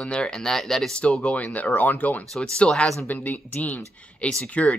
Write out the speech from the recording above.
In there, and that is still going or ongoing. So it still hasn't been deemed a security.